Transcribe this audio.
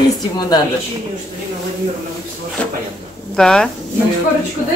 Есть ему надо. Лечению, что Лена Владимировна выписала, все понятно? Да. Парочку.